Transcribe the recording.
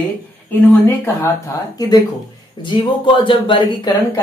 इन्होंने कहा था कि देखो जीवों को जब वर्गीकरण।